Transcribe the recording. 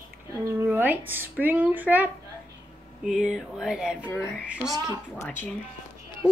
Right, Springtrap? Yeah, whatever. Just keep watching.